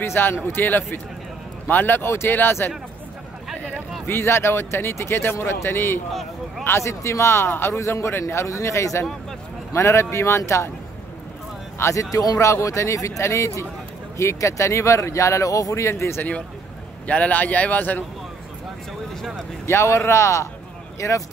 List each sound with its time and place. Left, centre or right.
0.0 s speech: left
4.1 s speech: left
6.6 s speech: left
7.8 s a man's voice: left
11.8 s speech: left
12.4 s speech: left
17.1 s speech: left
19.6 s speech: left